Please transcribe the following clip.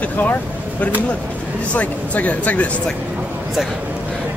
The car, but I mean, look, it's like this. It's like.